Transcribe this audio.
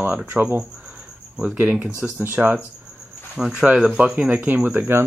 A lot of trouble with getting consistent shots. I'm going to try the bucking that came with the gun.